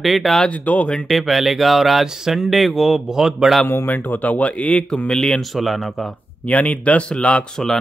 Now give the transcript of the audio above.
Date आज 2 घंटे पहले का, और आज संडे को बहुत बड़ा मूवमेंट होता हुआ 1 मिलियन सोलाना का, यानी 10 लाख सोलाना।